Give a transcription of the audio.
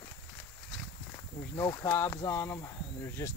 There's no cobs on them. There's just